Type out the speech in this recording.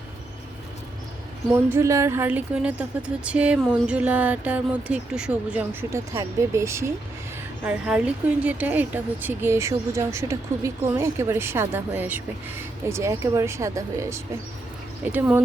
মঞ্জুলা আর Harley কুইনের তফাৎ হচ্ছে মঞ্জুলাটার মধ্যে একটু সবুজ অংশটা থাকবে বেশি, আর হার্লি কুইন যেটা, এটা হচ্ছে গিয়ে সবুজ অংশটা খুবই কমে একেবারে সাদা হয়ে আসবে। এই যে একেবারে সাদা হয়ে আসবে। এটা।